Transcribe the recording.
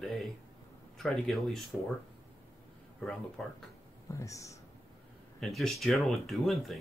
Day. Try to get at least four around the park. Nice. And just generally doing things.